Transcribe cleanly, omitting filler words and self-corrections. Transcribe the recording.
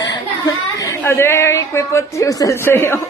Oh, there Eric, we put you sa sayo.